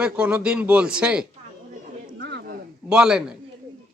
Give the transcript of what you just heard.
কোনোদিন বলছে? বলে নাই।